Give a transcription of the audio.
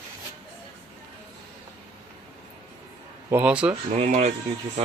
Bahosi? Buni mana.